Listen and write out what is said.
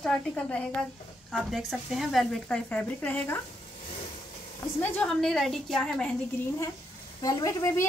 Article रहेगा, आप देख सकते हैं वेलवेट का ये फैब्रिक रहेगा। इसमें जो हमने रेडी किया है मेहंदी ग्रीन है, वेलवेट में भी।